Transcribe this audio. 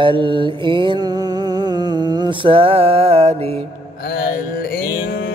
Al-insani.